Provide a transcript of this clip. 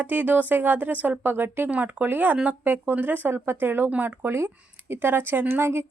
ಚಪಾತಿ ದೋಸೆಗಾದರೆ ಸ್ವಲ್ಪ ಗಟ್ಟಿಗೆ ಮಾಡ್ಕೊಳ್ಳಿ, ಅನ್ನಕ್ಕೆ ಬೇಕು ಅಂದರೆ ಸ್ವಲ್ಪ ತೆಳುಗೆ ಮಾಡ್ಕೊಳ್ಳಿ. ಈ ಥರ ಚೆನ್ನಾಗಿ.